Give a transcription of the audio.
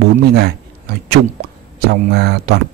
40 ngày nói chung trong toàn.